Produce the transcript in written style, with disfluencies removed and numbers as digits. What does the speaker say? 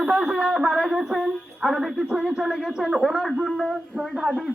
জিয়া মারা গেছেন, আমাদেরকে ছেড়ে চলে গেছেন, ওনার জন্য শহীদ হাদির।